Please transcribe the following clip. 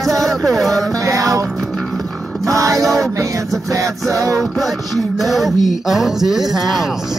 Tub for a mouth. My old man's a fatso, but you know he owns his house.